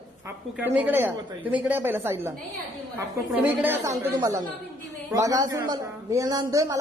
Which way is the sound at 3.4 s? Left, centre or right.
Centre.